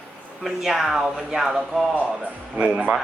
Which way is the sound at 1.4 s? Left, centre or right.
Centre.